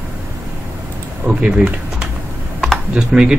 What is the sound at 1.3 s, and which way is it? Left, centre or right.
Speech, centre.